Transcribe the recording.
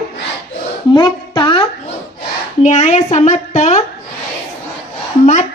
ಮುಕ್ತ, ನ್ಯಾಯಸಮ್ಮತ.